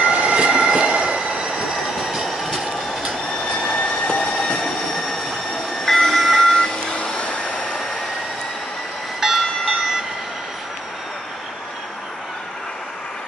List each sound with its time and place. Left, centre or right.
0.0 s train: right
1.7 s train: centre
3.3 s printer: left
3.7 s train: left
5.9 s train: centre
6.6 s a sound: left
9.2 s train: centre